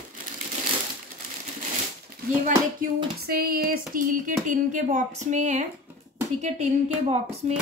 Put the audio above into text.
ये वाले क्यूट से, ये स्टील के टिन के बॉक्स में है, ठीक है, टिन के बॉक्स में।